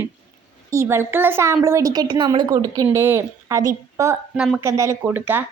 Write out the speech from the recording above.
ഇവൾക്കുള്ള sample വെടിക്കെട്ട് നമ്മൾ കൊടുക്കുന്നുണ്ട്. അതിപ്പോൾ നമുക്കെന്തായാലും കൊടുക്കാം.